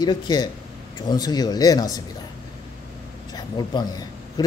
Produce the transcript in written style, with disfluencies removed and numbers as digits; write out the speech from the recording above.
이렇게 좋은 성적을 내놨습니다. 자, 몰빵에.